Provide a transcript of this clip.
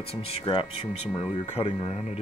Some scraps from some earlier cutting around. I